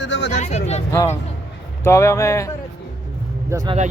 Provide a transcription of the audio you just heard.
હા, તો હવે અમે જસના.